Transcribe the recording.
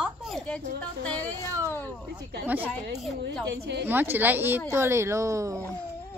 Mới chỉ lấy ít tua lì lô.